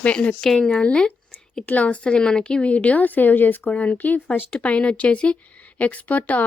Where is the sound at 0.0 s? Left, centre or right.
Left.